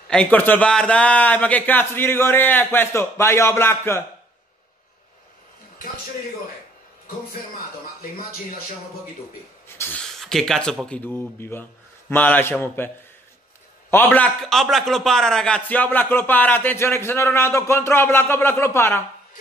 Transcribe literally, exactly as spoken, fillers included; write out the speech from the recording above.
È in corso il V A R, dai, ma che cazzo di rigore è questo? Vai Oblak. Calcio di rigore, confermato, ma le immagini lasciano pochi dubbi. Che cazzo pochi dubbi, va. Ma lasciamo perdere. Oblak, Oblak lo para, ragazzi, Oblak lo para, attenzione Cristiano Ronaldo contro Oblak, Oblak lo para.